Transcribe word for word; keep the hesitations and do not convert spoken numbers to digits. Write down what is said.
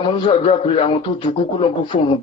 Mo ń ṣàdúrà pé àwọn tó ti kú kó lọ́kọ́ fóun.